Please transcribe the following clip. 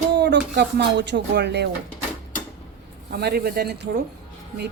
થોડોક કપમાં ઓછો ગોળ લેવો. અમારે બધાને થોડું.